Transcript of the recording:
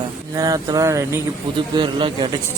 இந்த நேரத்தில் ரெனிக்கு புது பேர்லாம் கிடச்சிச்சு.